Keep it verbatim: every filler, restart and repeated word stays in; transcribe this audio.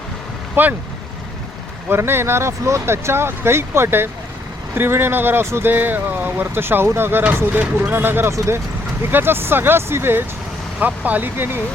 पण वरनं येणारा फ्लो त्याच्या कैक पट आहे. त्रिवेणीनगर असू दे, अ, वरचं शाहूनगर असू दे, पूर्णानगर असू दे, इकडचा सगळा सिवेज हा पालिकेने.